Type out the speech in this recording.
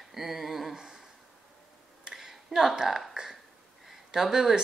No tak. To były